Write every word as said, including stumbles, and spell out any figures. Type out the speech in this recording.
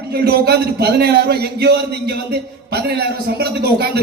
சொல்லிட்டு உட்காந்துட்டு பதினேழாயிரம் ரூபாய் எங்கேயோ இருந்து இங்க வந்து பதினேழாயிரம் ரூபாய் சம்பளத்துக்கு உட்காந்து.